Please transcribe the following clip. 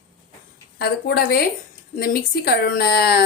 அது கூடவே இந்த மிக்சி கழுவுன